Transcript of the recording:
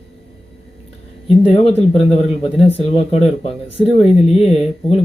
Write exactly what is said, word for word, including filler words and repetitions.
இந்த யோகத்தில் பிறந்தவர்கள் பார்த்தீங்கன்னா செல்வாக்கோடு இருப்பாங்க. சிறு வயதிலேயே புகழ்.